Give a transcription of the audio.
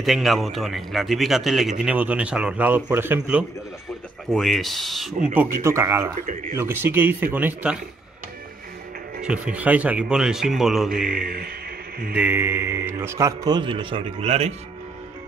Tenga botones. La típica tele que tiene botones a los lados, por ejemplo, pues un poquito cagada. Lo que sí que hice con esta, si os fijáis, aquí pone el símbolo de los cascos, de los auriculares.